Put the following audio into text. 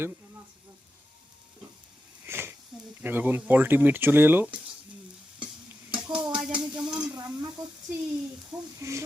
দেখুন poultry meet চলে এলো। দেখো আজ আমি কেমন রান্না করছি, খুব সুন্দর।